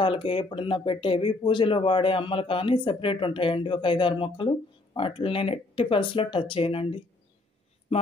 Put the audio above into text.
వాళ్ళకి ఎప్పుడన్నా పెట్టేవి పూజలో వాడే అమ్మలు కానీ సెపరేట్ ఉంటాయండి. ఒక 5-6 మొక్కలు, వాటిని నేను ఎట్టి పరిస్థితుల్లో టచ్ చేయనండి.